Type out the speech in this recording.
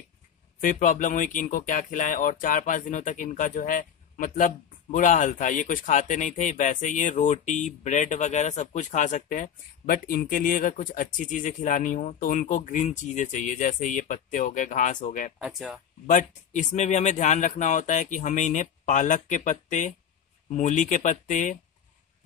फिर प्रॉब्लम हुई कि इनको क्या खिलाएं, और 4-5 दिनों तक इनका जो है मतलब बुरा हाल था, ये कुछ खाते नहीं थे। वैसे ये रोटी ब्रेड वगैरह सब कुछ खा सकते हैं, बट इनके लिए अगर कुछ अच्छी चीज़ें खिलानी हो तो उनको ग्रीन चीज़ें चाहिए, जैसे ये पत्ते हो गए, घास हो गए। अच्छा। बट इसमें भी हमें ध्यान रखना होता है कि हमें इन्हें पालक के पत्ते, मूली के पत्ते,